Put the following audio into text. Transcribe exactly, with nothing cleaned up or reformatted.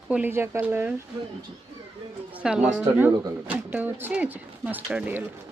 কলিজা colour. Mustard yellow colour. একটা হচ্ছে মাস্টার্ড ইয়েলো।